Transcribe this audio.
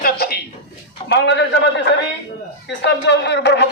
চাচ্ছি। বাংলাদেশ জামায়াতে ইসলামী ইসলামকে উপর।